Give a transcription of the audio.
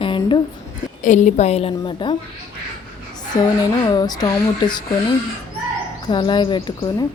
And ఎల్లిపాయలు అనమాట. So నేను స్టవ్ ముట్టించుకొని కళాయి పెట్టుకొని.